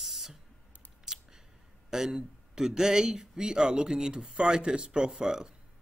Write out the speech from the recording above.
And today we are looking into fighters profile.